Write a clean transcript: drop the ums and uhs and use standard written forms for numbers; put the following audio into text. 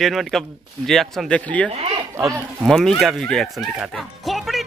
का रिएक्शन देख लिए, अब मम्मी का भी रिएक्शन दिखाते हैं।